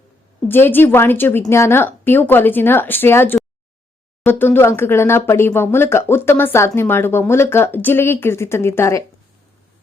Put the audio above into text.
JG ವಾಣಿಜ್ಯ ವಿಜ್ಞಾನ PU ಕಾಲೇಜಿನ ಶ್ರೇಯಾ 91 ಅಂಕಗಳನ್ನು ಪಡೆಯುವ ಮೂಲಕ ಉತ್ತಮ ಸಾಧನೆ ಮಾಡುವ ಮೂಲಕ ಜಿಲ್ಲೆಗೆ ಕೀರ್ತಿ ತಂದಿದ್ದಾರೆ.